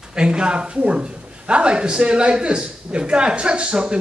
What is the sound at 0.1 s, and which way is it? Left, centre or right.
A man's voice, right.